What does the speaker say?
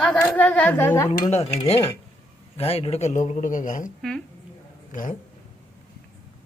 లోపల కూడా ఉండదు ఇది. గా ఇటు లోపల కూడా గా. గా.